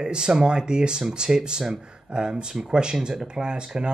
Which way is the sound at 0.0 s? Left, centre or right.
Right.